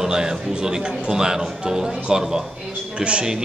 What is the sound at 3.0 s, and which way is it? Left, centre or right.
Speech, right.